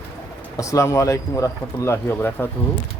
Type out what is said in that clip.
আসসালামু আলাইকুম রহমতুল্লাহি ওবরাকাতুহু।